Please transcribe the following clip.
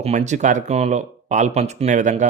ఒక మంచి కార్యక్రమంలో పాలు పంచుకునే విధంగా.